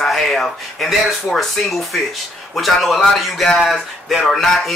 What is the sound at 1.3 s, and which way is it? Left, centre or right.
Speech, centre.